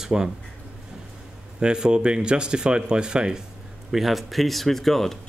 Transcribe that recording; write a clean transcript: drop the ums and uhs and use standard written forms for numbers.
1. Therefore, being justified by faith, we have peace with God